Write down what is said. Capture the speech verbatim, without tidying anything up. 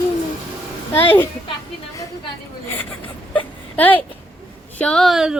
ऐ ऐ शोर.